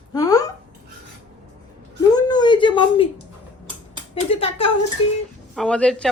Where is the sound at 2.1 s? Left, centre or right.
Centre.